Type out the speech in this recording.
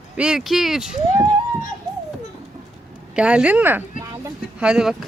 1, 2, 3. Geldin mi? Geldim. Hadi bakalım.